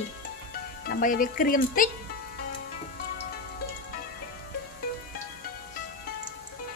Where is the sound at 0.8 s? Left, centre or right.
Left.